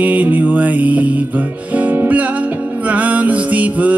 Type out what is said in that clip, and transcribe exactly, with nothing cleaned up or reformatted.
Anyway, but blood runs deeper.